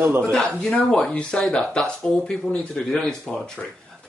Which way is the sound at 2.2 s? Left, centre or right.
Centre.